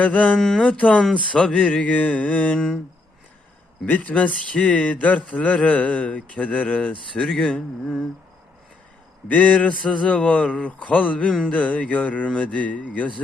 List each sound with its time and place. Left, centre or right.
0.0 s speech: left
0.3 s speech: centre
0.7 s speech: left
1.7 s speech: left
2.6 s speech: centre
3.8 s speech: left
7.3 s speech: centre
9.3 s speech: left
11.3 s speech: centre
11.6 s speech: left